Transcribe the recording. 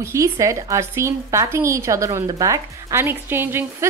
He said are seen patting each other on the back and exchanging fist.